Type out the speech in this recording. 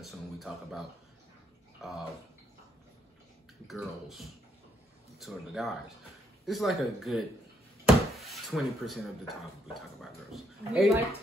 Assume we talk about girls toward the guys. It's like a good 20% of the time we talk about girls. We like.